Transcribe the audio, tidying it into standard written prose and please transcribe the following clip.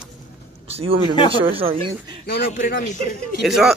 So you want me to make sure it's on you? No, put it on me. Keep it on.